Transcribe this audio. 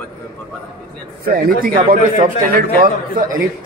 करपाक जाय. Sir, anything about the substandard work, sir, any.